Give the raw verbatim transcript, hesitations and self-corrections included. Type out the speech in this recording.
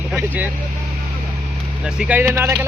হয়েছে না, শিকারীদের না দেখালে।